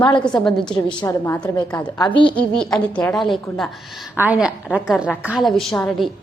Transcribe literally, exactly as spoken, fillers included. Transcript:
సినిమాలకు సంబంధించిన విషయాలు మాత్రమే కాదు, అవి ఇవి అని తేడా లేకుండా ఆయన రకరకాల విషయాలని.